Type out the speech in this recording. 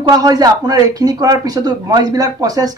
কোৱা হয় যে আপোনাৰ এইখিনি কৰাৰ পিছতো মই যিবিলাক প্ৰচেছ।